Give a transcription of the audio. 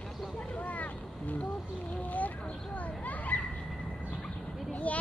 Тут нету.